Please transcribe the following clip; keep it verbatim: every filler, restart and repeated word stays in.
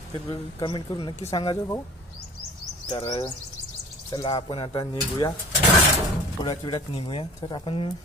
तर कमेंट करून नक्की सांगा जो भाऊ. तर चला, आपण आता निघूया, थोड्याच वेळात निघूया. तर आपण.